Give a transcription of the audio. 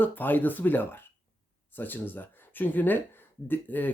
Faydası bile var saçınızda. Çünkü ne?